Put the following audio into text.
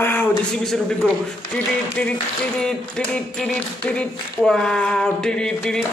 JCB से looting करो। टिटी टिटी टिटी टिटी टिटी टिटी, वाह टिटी टिटी।